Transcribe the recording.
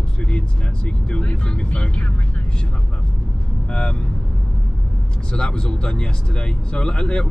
Through the internet, so you can do it all from your phone. Shut up, love. So that was all done yesterday. So a little